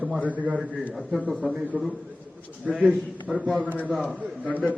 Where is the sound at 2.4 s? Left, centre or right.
Left.